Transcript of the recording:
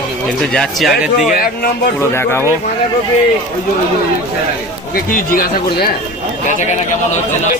একটু যাচ্ছি আগের দিকে, পুরো দেখাবো। ওকে কিছু জিজ্ঞাসা করবে, হ্যাঁ, বেচা কেনা কেমন হচ্ছে না।